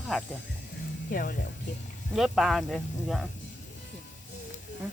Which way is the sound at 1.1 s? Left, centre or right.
Left.